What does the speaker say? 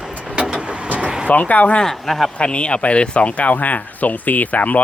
295นะครับ คันนี้เอาไปเลย 295 ส่งฟรี